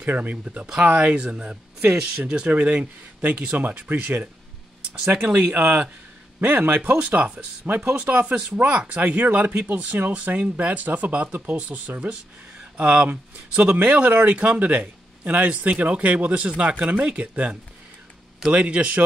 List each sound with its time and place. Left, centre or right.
0.0 s speech: right
0.9 s speech: right
7.0 s speech: right
7.6 s speech: right